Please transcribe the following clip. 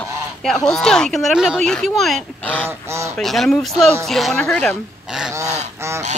Yeah, hold still. You can let him nibble you if you want. But you got to move slow because you don't want to hurt him.